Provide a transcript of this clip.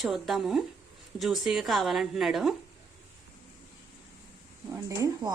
చూద్దాము, జ్యూసీగా కావాలంటున్నాడు అండి.